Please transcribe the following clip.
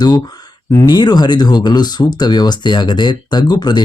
ನೀರು ಹರಿದು ಹೋಗಲು ಸೂಕ್ತ ವ್ಯವಸ್ಥೆಯಾಗದೆ ತಗ್ಗು ಪ್ರದೇಶ.